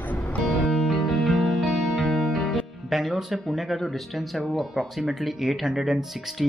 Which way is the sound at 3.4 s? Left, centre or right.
Centre.